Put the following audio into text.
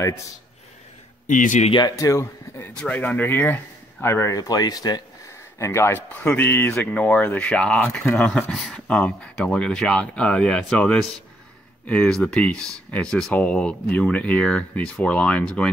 It's easy to get to. It's right under here. I've already replaced it. And guys, please ignore the shock. Don't look at the shock. Yeah, so this is the piece. It's this whole unit here. These four lines go in.